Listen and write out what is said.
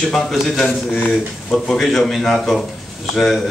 Pan prezydent odpowiedział mi na to, że